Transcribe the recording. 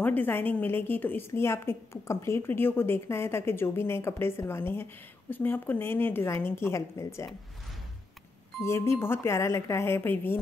बहुत डिज़ाइनिंग मिलेगी, तो इसलिए आपने कंप्लीट वीडियो को देखना है ताकि जो भी नए कपड़े सिलवाने हैं उसमें आपको नए नए डिज़ाइनिंग की हेल्प मिल जाए। ये भी बहुत प्यारा लग रहा है भाई, वी।